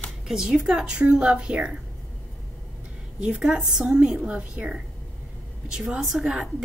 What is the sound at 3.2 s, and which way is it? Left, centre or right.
A woman's voice, centre.